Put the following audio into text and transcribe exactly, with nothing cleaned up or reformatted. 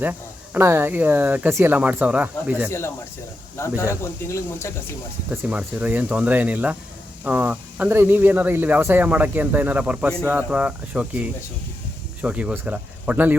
ಅಣ್ಣ, ಆ, ಕಸಿ ಎಲ್ಲ ಮಾಡ್ಸವ್ರಾ ಬೀಜ? ಕಸಿ ಎಲ್ಲ ಮಾಡ್ಸಿರ. ನಾನು ತರಕ್ ಒಂದು ತಿಂಗಳಿಗೆ ಮುಂಚೆ ಕಸಿ ಮಾಡ್ಸಿ. ಕಸಿ ಮಾಡಿಸಿದ್ರು, ಏನು ತೊಂದರೆ ಏನಿಲ್ಲ. ಅಂದರೆ ನೀವೇನಾರ ಇಲ್ಲಿ ವ್ಯವಸಾಯ ಮಾಡೋಕ್ಕೆ ಅಂತ ಏನಾರ ಪರ್ಪಸ್ ಅಥವಾ ಶೋಕಿ? ಶೋಕಿ. ಶೋಕಿಗೋಸ್ಕರ ಒಟ್ನಲ್ಲಿ.